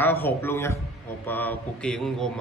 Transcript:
Hộp luôn nha, hộp phụ kiện gồm.